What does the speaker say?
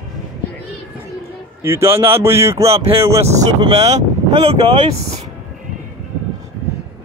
You done that with your grandpa West Superman? Hello, guys.